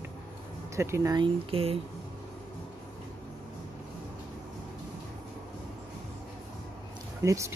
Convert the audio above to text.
39 के। लिपस्टिक।